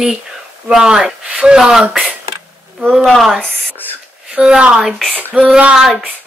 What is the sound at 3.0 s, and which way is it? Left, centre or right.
Speech, centre.